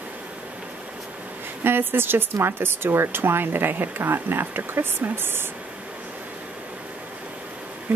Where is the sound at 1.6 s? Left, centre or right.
Right.